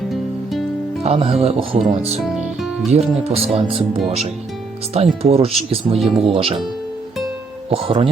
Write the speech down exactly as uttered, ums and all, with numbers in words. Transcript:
Ангеле-охоронцю мій, вірний посланцю Божий, стань поруч із моїм ложем. Охороняй.